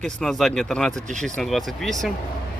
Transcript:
Якісна, задня 13,6 на 28.